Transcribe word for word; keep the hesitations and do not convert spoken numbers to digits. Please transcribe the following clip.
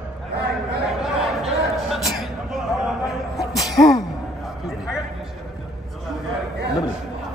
Excuse me.